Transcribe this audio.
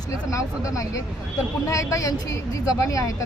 भोसलेचं नाव सुद्धा नाहीये. तर पुन्हा एकदा यांची जी जबानी आहे.